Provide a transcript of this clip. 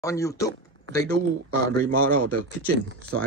On YouTube, they do remodel the kitchen, so I